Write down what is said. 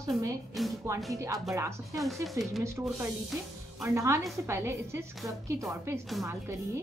में इनकी क्वांटिटी आप बढ़ा सकते हैं और इसे फ्रिज में स्टोर कर लीजिए और नहाने से पहले इसे स्क्रब के तौर पे इस्तेमाल करिए।